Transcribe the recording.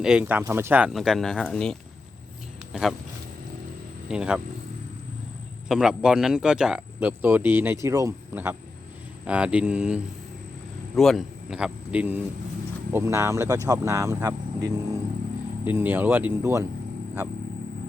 เองตามธรรมชาติเหมือนกันนะฮะอันนี้ นะครับ นี่นะครับ สำหรับบอลนั้นก็จะเติบโตดีในที่ร่มนะครับ ดิน ร่วนนะครับ ดิน อมน้ำแล้วก็ชอบน้ำนะครับ ดิน เหนียวหรือว่าดินร่วนนะครับ